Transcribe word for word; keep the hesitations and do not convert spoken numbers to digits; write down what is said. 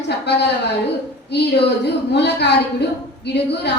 చెప్పగలవాడు. ఈ రోజు మూలకారికుడు గిడుగు.